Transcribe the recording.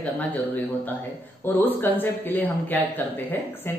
करना जरूरी होता है। और उस कंसेप्ट के लिए हम क्या करते हैं,